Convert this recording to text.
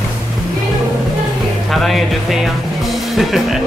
자랑해주세요.